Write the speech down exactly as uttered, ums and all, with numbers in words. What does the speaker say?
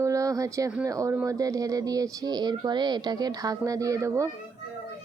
হচ্ছে ওর মধ্যে ঢেলে দিয়েছি। এরপরে এটাকে ঢাকনা দিয়ে দেবো।